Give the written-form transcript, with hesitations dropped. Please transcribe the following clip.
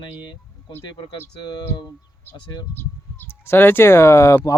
नाही आहे कोणत्याही प्रकारचं असे. सर, याचे.